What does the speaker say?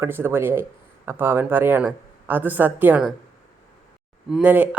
അടിച്ചതുപോലെയായി. അപ്പോൾ അവൻ പറയാണ്, അത് സത്യമാണ്. ഇന്നലെ.